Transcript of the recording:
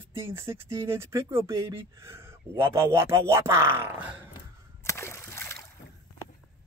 15, 16 inch pickerel, baby. Whoppa, whoppa, whoppa.